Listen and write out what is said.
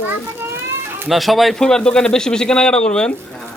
না, সবাই ফুইবার দোকানে বেশি বেশি কেনাকাটা করবেন।